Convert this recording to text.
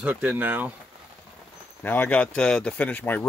Hooked in now. Now I got to finish my